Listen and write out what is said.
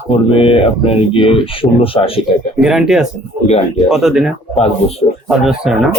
পড়বে আপনার গিয়ে 1680 টাকা। গ্যারান্টি আছে? গ্যারান্টি। কত দিনের? 5 বছর। 5 বছর না?